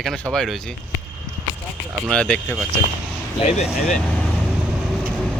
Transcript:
এখানে সবাই রয়েছি, আপনারা দেখতে পাচ্ছেন। লাইভে।